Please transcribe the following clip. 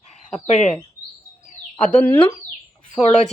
അപ്പോഴ് അതൊന്നും ഫോളോ.